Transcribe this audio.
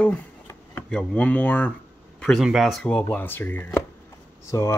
We got one more Prizm Basketball Blaster here. So